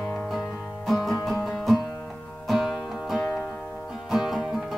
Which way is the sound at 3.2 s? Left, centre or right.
Left.